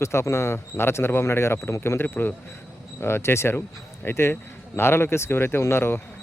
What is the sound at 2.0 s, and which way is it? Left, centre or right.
Speech, left.